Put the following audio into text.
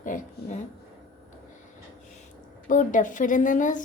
Evet. Burada fırınımız.